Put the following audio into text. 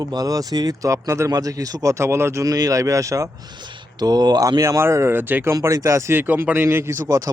খুব ভালো আছি। তো আপনাদের মাঝে কিছু কথা বলার জন্যই লাইভে আসা। তো আমি আমার যে কোম্পানিতে আছি এই কোম্পানি নিয়ে কিছু কথা।